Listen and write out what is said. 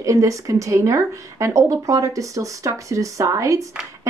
In this container, and all the product is still stuck to the sides.